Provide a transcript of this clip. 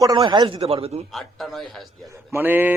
কটা নয় হাইয়েস্ট দিতে পারবে তুমি? 8টা নয় হাইয়েস্ট দেওয়া যাবে। মানে।